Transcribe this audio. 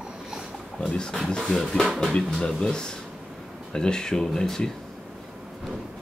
But this girl a bit nervous. I just show, you see.